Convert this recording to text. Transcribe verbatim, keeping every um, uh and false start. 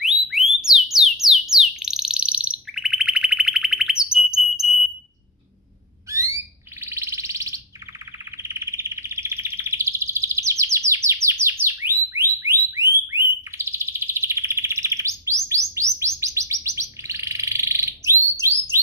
(no speech)